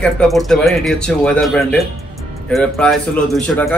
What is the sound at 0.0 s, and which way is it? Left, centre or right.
A man's voice, centre.